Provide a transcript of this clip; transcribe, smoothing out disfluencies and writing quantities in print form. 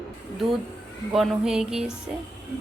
দুধ ঘন হয়ে গিয়েছে।